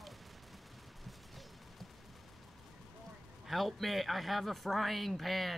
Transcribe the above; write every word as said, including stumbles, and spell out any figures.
Help me, I have a frying pan!